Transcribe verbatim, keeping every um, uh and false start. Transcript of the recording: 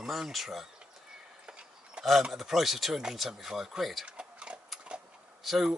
Mantra um, at the price of two hundred and seventy-five quid. So